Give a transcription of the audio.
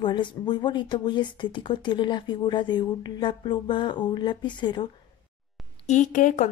Igual es muy bonito, muy estético, tiene la figura de una pluma o un lapicero y que con